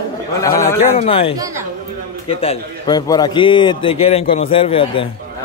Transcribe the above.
Hola, hola, ¿qué onda, Nay? ¿Qué tal? Pues por aquí te quieren conocer, fíjate.